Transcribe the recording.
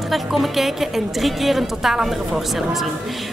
Komen kijken en 3 keer een totaal andere voorstelling zien.